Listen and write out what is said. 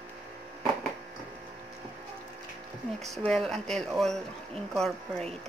Mix well until all incorporated.